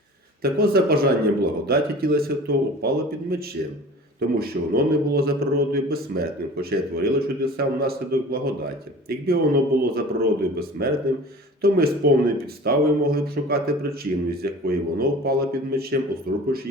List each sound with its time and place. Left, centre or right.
0.4 s speech: right